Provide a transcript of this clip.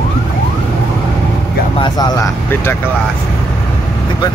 Nggak masalah, beda kelas. Tiba.